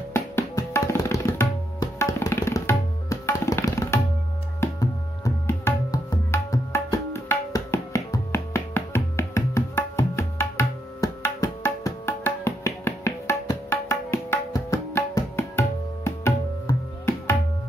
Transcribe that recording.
(no speech)